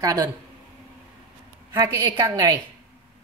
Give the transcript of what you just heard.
Cadence. Hai cái e căng này.